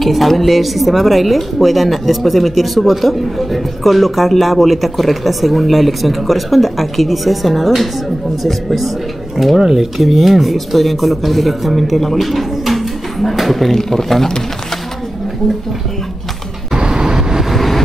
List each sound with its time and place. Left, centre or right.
0.0 s speech: centre
9.4 s dishes: centre
9.8 s speech: centre
13.7 s speech: centre
16.7 s vehicle: right
17.5 s vehicle: centre